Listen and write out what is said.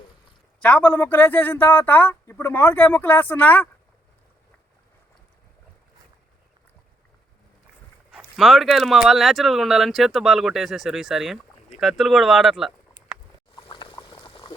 చేపల ముక్కలు వేసేసిన తర్వాత ఇప్పుడు మామిడికాయ ముక్కలు వేస్తున్నా. మామిడికాయలు మా వాళ్ళు న్యాచురల్గా ఉండాలని చేత్తో బాల్ కొట్టేసేసారు ఈసారి. కత్తులు కూడా వాడట్లా.